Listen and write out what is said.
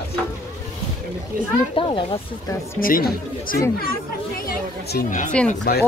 Из металла, was ist das? Zinn. Zinn. Zinn. Zink.